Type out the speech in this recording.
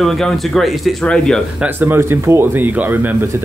And going to Greatest Hits Radio. That's the most important thing you've got to remember today.